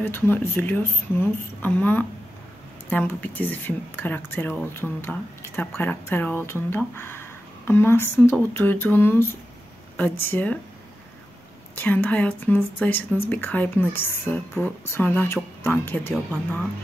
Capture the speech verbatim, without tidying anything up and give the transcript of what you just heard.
Evet, ona üzülüyorsunuz ama yani bu bir dizi film karakteri olduğunda, kitap karakteri olduğunda, ama aslında o duyduğunuz acı kendi hayatınızda yaşadığınız bir kaybın acısı. Bu sonradan çok dank ediyor bana.